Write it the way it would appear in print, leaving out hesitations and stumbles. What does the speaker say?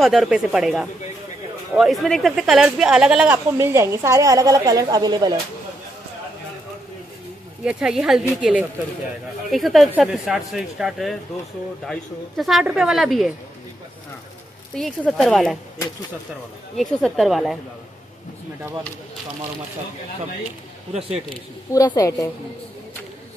14 रुपये से पड़ेगा। और इसमें देख सकते हैं कलर्स भी अलग अलग आपको मिल जाएंगे, सारे अलग अलग कलर्स अवेलेबल है। ये अच्छा, ये हल्दी के लिए 70 रुपये आएगा। 170। 60 से स्टार्ट है, 200, 250। अच्छा, 60 रुपये वाला भी है। हाँ। तो ये 170 वाला है। 170 वाला। ये 170 वाला है। इसमें डबल कमर उमर सब पूरा सेट है इसमें। पूरा सेट है।